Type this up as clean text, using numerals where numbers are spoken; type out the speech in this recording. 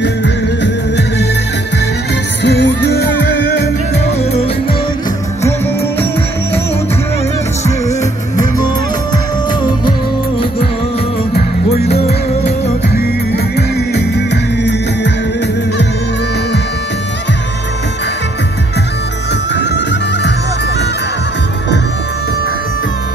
Studen kajnar komu teče, nema voda koj da pije.